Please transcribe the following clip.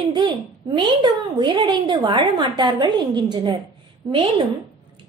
மீண்டும் உயிரடைந்து வாழ மாட்டார்கள் என்கின்றனர். மேலும்